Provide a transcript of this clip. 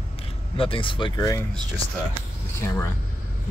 Nothing's flickering, it's just the camera.